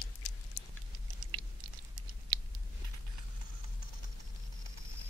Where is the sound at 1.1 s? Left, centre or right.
Right.